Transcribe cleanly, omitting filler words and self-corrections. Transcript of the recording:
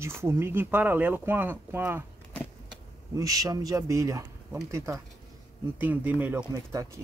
De formiga em paralelo com o enxame de abelha. Vamos tentar entender melhor como é que tá aqui.